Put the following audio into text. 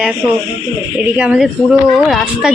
দেখো এদিকে আমাদের পুরো রাস্তা।